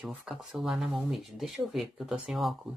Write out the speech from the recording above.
Eu vou ficar com o celular na mão mesmo. Deixa eu ver, porque eu tô sem óculos.